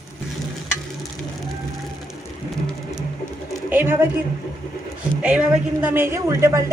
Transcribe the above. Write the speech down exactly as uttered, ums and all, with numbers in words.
এইভাবে কি এইভাবে কিন্তু আমি এই যে উল্টে পাল্টে।